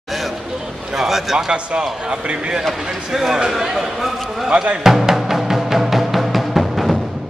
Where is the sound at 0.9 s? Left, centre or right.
Centre.